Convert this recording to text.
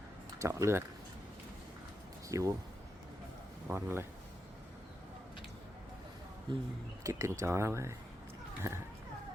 เจาะเลือด หิว งอนเลย คิดถึงจอเว้ย